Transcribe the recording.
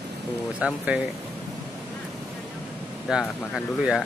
Tuh sampai. Dah, makan dulu ya.